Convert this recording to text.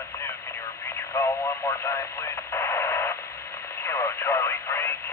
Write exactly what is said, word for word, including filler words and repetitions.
Two, can you repeat your call one more time, please? Kilo Charlie three.